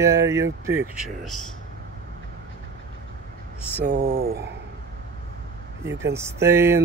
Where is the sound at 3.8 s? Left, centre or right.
Right.